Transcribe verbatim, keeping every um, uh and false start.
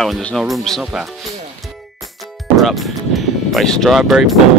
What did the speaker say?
When there's no room to snowplow. We're up by Strawberry Bowl.